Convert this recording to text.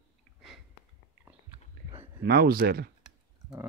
Mauser.